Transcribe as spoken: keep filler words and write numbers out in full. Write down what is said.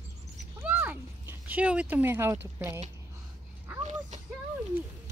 Come on. Show it to me how to play. I will show you.